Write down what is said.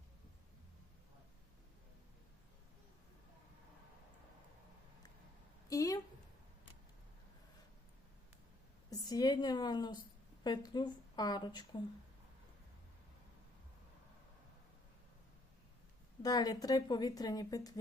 І з'єднувальну петлю в арочку. Далі 3 повітряні петлі.